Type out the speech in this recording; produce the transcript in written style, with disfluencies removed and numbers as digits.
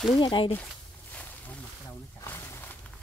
Lưới ở đây đi.